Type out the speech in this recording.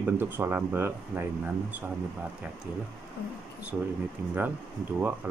Bentuk soalan berlainan, so hanya berhati-hatilah. So ini tinggal 2.